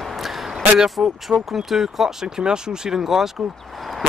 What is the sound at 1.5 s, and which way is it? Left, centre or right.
Speech, centre.